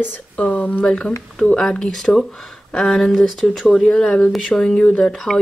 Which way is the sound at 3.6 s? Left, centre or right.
Centre.